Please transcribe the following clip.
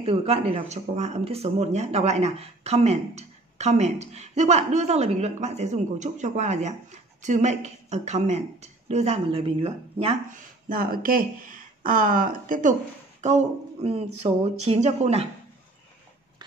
Từ các bạn đều đọc cho cô Hoa âm tiết số 1 nhé. Đọc lại nào. Comment, comment. Ví dụ các bạn đưa ra lời bình luận, các bạn sẽ dùng cấu trúc cho qua là gì ạ? To make a comment, đưa ra một lời bình luận nhá. Rồi, ok. Tiếp tục câu số 9 cho cô nào.